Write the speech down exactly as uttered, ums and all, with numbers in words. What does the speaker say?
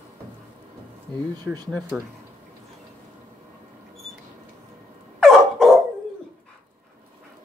Use your sniffer.